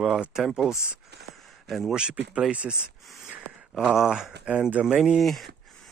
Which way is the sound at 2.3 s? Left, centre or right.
Right.